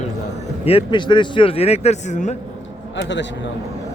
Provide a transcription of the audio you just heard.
70 lira istiyoruz. İnekler sizin mi? Arkadaşımın aldım.